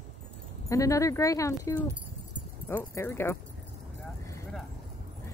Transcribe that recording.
And another greyhound too. Oh, there we go.